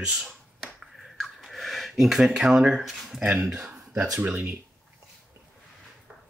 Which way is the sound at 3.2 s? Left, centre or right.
Centre.